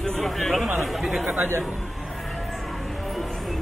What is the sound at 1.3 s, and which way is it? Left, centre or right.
Speech, right.